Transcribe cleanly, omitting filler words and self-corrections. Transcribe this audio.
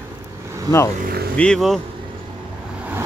Now we will.